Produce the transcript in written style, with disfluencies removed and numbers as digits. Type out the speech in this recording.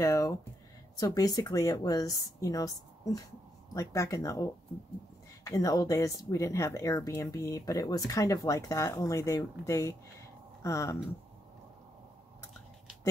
So basically it was, you know, like back in the old days, we didn't have Airbnb, but it was kind of like that, only they